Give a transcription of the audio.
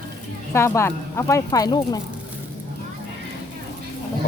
20 บาท เอาไปฝ่ายลูกหน่อย